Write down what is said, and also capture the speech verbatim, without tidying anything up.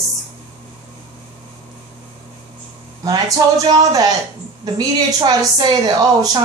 When I told y'all that the media tried to say that, oh, China